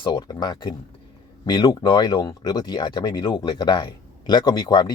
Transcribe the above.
สดกันมากขึ้น มีลูกน้อยลง หรือบางทีอาจจะไม่มีลูกเลยก็ได้ และก็มีความนิ